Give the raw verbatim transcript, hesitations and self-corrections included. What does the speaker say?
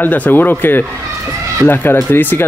Te aseguro que las características.